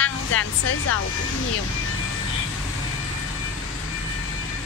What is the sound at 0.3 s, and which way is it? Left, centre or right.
Speech, left.